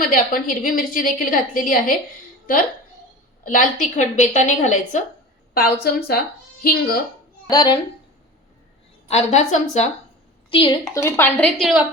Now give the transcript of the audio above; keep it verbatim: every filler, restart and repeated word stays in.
मध्ये आपण हिरवी मिरची देखील घातलेली आहे, तर लाल तिखट बेताने घालायचं. पाव चमचा हिंग, साधारण अर्धा चमचा तीळ, तुम्ही पांढरे तीळ वापर.